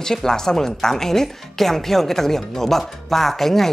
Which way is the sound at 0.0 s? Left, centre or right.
Centre.